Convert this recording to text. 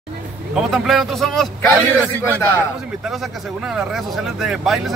¿Cómo están, plebe? Nosotros somos Calibre 50. Queremos invitarlos a que se unan a las redes sociales de Bailes.